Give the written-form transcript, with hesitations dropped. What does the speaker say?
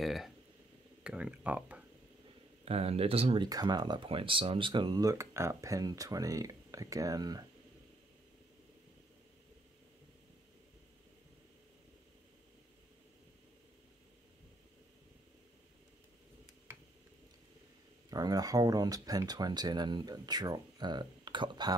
Here, going up, and it doesn't really come out at that point, so I'm just going to look at pin 20 again. I'm going to hold on to pin 20 and then cut the power.